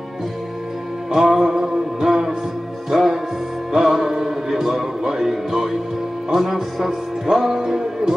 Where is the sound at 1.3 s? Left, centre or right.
Right.